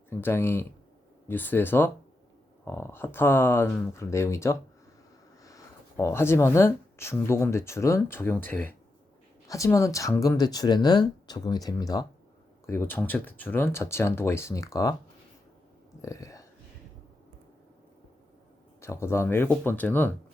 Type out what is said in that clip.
굉장히 뉴스에서 핫한 그런 내용이죠. 하지만은 중도금 대출은 적용 제외. 하지만은 잔금 대출에는 적용이 됩니다. 그리고 정책 대출은 자체 한도가 있으니까. 네. 자, 그 다음에 일곱 번째는